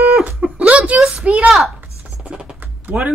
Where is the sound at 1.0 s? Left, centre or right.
Centre.